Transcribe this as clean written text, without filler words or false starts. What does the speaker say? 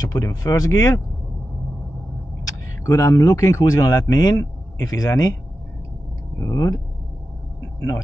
Put in first gear. Good, I'm looking who's gonna let me in, if he's any. Good. No.